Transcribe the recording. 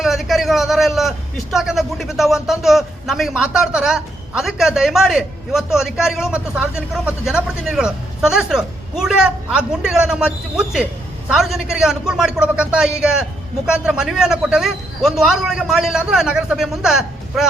ಅಧಿಕಾರಿಗಳು ಅದಾರ ಇಲ್ಲ, ಇಷ್ಟಾಕಂದ ಗುಂಡಿ ಬಿದ್ದಾವು ಅಂತಂದು ನಮಗೆ ಮಾತಾಡ್ತಾರ. ಅದಕ್ಕೆ ದಯಮಾಡಿ ಇವತ್ತು ಅಧಿಕಾರಿಗಳು ಮತ್ತು ಸಾರ್ವಜನಿಕರು ಮತ್ತು ಜನಪ್ರತಿನಿಧಿಗಳು, ಸದಸ್ಯರು ಕೂಡಲೇ ಆ ಗುಂಡಿಗಳನ್ನು ಮುಚ್ಚಿ ಸಾರ್ವಜನಿಕರಿಗೆ ಅನುಕೂಲ ಮಾಡಿಕೊಡ್ಬೇಕಂತ ಈಗ ಮುಖಾಂತರ ಮನವಿಯನ್ನು ಕೊಟ್ಟವಿ. ಒಂದು ವಾರದೊಳಗೆ ಮಾಡಲಿಲ್ಲ ಅಂದ್ರೆ ನಗರಸಭೆ ಮುಂದೆ.